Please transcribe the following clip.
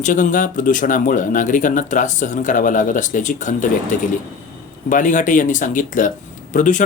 पंचगंगा प्रदूषणामुळे नागरिकांना त्रास सहन करावा लागत असल्याची खंत व्यक्त केली. बालीघाटे यांनी सांगितलं, प्रदूषण.